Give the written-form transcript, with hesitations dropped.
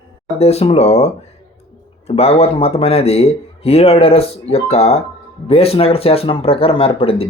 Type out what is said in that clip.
భారతదేశంలో భాగవత మతం అనేది హీరోడరస్ యొక్క బేస్నగర్ శాసనం ప్రకారం ఏర్పడింది.